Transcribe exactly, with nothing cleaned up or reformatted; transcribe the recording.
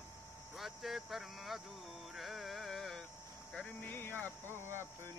वाचे धर्म अधूर, कर्मी आपो अपनी।